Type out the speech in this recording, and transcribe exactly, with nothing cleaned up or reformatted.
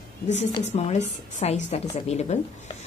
This is the smallest size that is available.